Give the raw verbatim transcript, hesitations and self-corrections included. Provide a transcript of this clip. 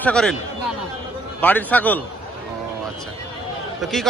ব্যবসা করেন? বাড়ির ছাগল? ও আচ্ছা, তো কি।